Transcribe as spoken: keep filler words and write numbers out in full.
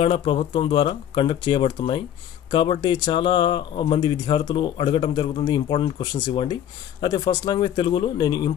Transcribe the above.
ప్రభుత్వం ద్వారా కండక్ట్ చేయబడుతున్నాయి. కాబట్టి చాలా మంది విద్యార్థులు అడగటం జరుగుతుంది, ఇంపార్టెంట్ క్వశ్చన్స్ ఇవ్వండి. అయితే ఫస్ట్ లాంగ్వేజ్ తెలుగులో నేను.